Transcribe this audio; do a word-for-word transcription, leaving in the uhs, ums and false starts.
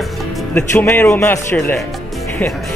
The tomato master there.